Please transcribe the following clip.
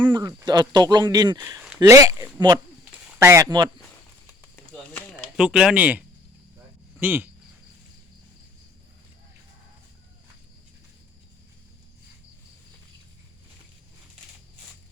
ตกลงดิน เละหมด แตกหมด ส่วนไม่ใช่ไหน สุกแล้วนี่ นี่